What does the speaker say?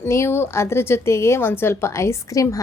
ನೀವು ಅದರ ಜೊತೆಗೆ ಒಂದು ಸ್ವಲ್ಪ ಐಸ್ ಕ್ರೀಮ್.